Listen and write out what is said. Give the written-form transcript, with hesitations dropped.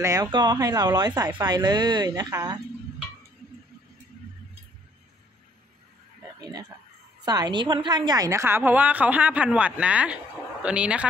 แล้วก็ให้เราร้อยสายไฟเลยนะคะ แบบนี้นะคะ สายนี้ค่อนข้างใหญ่นะคะ เพราะว่าเขา5,000 วัตต์นะ ตัวนี้นะคะ